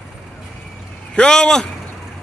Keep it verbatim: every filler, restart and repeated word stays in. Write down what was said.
Chama!